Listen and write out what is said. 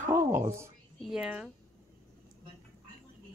Cars. Yeah.